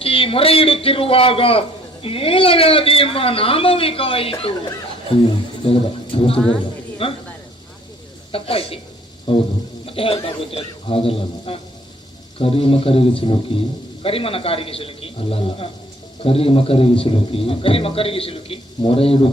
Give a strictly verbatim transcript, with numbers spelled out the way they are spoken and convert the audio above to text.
ಮೊರೆಯಿಡುತ್ತಿರುವಾಗ ಮೂಲವ್ಯಾಧಿ ಎಂಬ ನಾಮವೇ ಕಾಯಿತು. ಹ್ಮ್ ತೆಗೆದ ಪೂರ್ತಿ ತೆಗೆದ. ಹ? ತಪ್ಪಾಯ್ತಿ. ಹೌದು. ಮತ್ತೆ ಹೇಗೆ ಭಾಗವತರು? ಹಾಗಲ್ಲ ಅದು. ಹ. ಕರಿ ಮಕರಿಗೆ ಸಿಲುಕಿ. ಕರಿಮನ ಕಾರಿಗೆ ಸಿಲುಕಿ. ಅಲ್ಲ ಅಲ್ಲ, ಕರಿ ಮಕರಿಗೆ ಸಿಲುಕಿ. ಕರಿಮಕರಿಗೆ ಸಿಲುಕಿ. ಮೊರೆ ಇಡು.